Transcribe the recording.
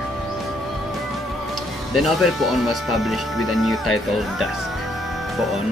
The novel Poon was published with a new title, Dusk. Poon.